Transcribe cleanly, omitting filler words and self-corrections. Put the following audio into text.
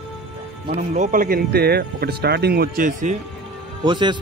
మనం లోపలికి వెళ్తే ఒకటి స్టార్టింగ్ వచ్చేసి హోసే.